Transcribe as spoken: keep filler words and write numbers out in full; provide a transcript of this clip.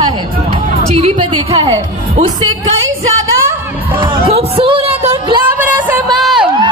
है, टीवी पर देखा है, उससे कई ज्यादा खूबसूरत और ग्लैमरस है मैम।